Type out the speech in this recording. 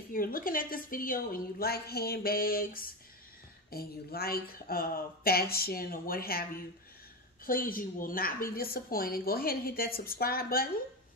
If you're looking at this video and you like handbags and you like fashion or what have you, please, you will not be disappointed. Go ahead and hit that subscribe button.